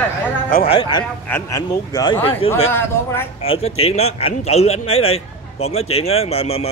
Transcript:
Không phải ảnh muốn gửi thì cứ việc ở cái chuyện đó ảnh tự ảnh ấy đây. Còn cái chuyện á mà.